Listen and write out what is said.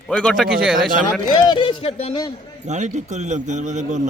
ওই ঘরটা কিসের? এই সামনে। গাড়ি ঠিক করি লাগতো, এর মধ্যে।